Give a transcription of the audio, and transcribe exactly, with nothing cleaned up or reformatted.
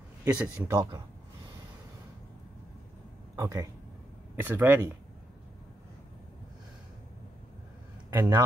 This is in Docker. Okay, it's ready. And now.